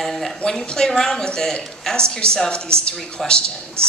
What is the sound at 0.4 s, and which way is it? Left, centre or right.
A woman's voice, centre.